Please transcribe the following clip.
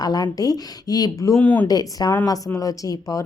అలాంటి ఈ blue moon day శ్రావణ మాసంలో వచ్చి ఈ పౌర్ణమి.